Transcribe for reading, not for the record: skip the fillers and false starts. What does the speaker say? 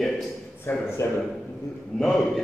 Get 7. 7. No.